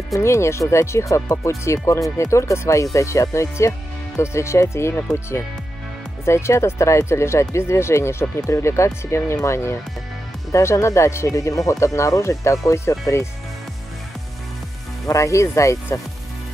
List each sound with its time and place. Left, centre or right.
0.1 s speech: left
6.2 s speech: left
15.0 s speech: left